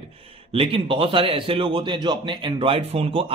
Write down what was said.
लेकिन बहुत सारे ऐसे लोग होते हैं जो अपने एंड्रॉयड फोन को